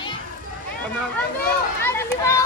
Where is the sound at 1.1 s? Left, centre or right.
Centre.